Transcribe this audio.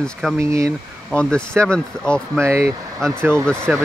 Coming in on the 7th of May until the 17th.